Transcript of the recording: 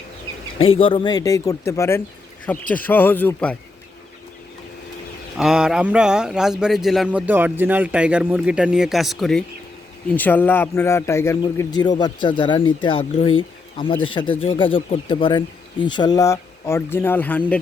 এই গরমে এটাই করতে পারেন, সবচেয়ে সহজ উপায়। আর আমরা রাজবাড়ী জেলার মধ্যে অরিজিনাল টাইগার মুরগিটা নিয়ে কাজ করি। ইনশাল্লাহ আপনারা টাইগার মুরগির জিরো বাচ্চা যারা নিতে আগ্রহী আমাদের সাথে যোগাযোগ করতে পারেন। ইনশাল্লাহ অরিজিনাল 100।